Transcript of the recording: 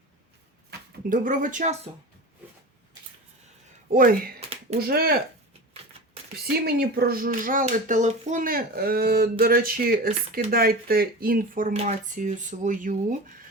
Доброго часу. Ой, уже всі мені прожужжали телефони. До речі, скидайте інформацію свою.